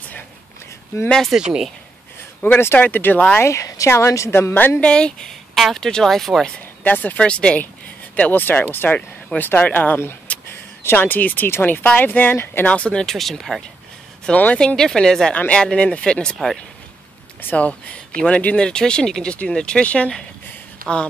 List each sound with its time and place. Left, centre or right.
1.3 s speech: centre
2.4 s speech: left
3.3 s a woman's voice: left
4.8 s speech: centre
5.5 s speech: centre
6.8 s speech: left
8.2 s speech: left
10.3 s a sound: left
10.8 s speech: left
12.7 s speech: centre
14.2 s speech: centre
14.8 s speech: centre
17.4 s speech: left